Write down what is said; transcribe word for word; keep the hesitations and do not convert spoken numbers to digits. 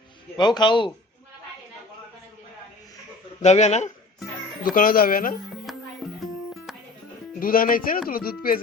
भाऊ खाऊ जाऊया ना दुकानात, जाऊया ना. दूध आणायचंय ना तुला, दूध प्यायचं.